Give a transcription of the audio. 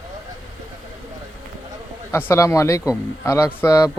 আসসালামু আলাইকুম। আল-আকসা।